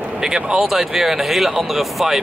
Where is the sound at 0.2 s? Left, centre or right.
Centre.